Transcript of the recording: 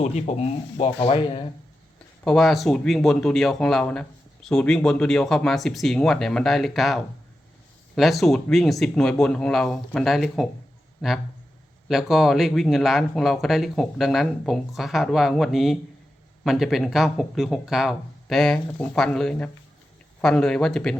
ตรที่ผมบอกเอาไว้นะ เพราะว่าสูตรวิ่งบนตัวเดียวของเรานะ สูตรวิ่งบนตัวเดียวเข้ามา 14 งวดเนี่ยมันได้เลข 9 และสูตรวิ่ง 10 หน่วยบนของเรา มันได้เลข 6 นะครับ แล้วก็เลขวิ่งเงินล้านของเราก็ได้เลข 6 ดังนั้นผมคาดว่างวดนี้มันจะเป็น 96 หรือ 69 แต่ผมฟันเลยนะ ฟันเลยว่าจะเป็น